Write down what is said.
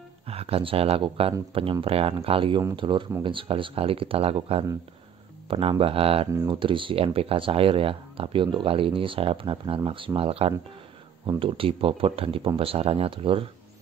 Akan saya lakukan penyempraian kalium dulur. Mungkin sekali-sekali kita lakukan penambahan nutrisi NPK cair ya. Tapi untuk kali ini saya benar-benar maksimalkan untuk di bobot dan di pembesarannya dulur.